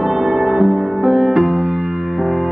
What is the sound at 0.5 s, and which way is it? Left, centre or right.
Music, centre.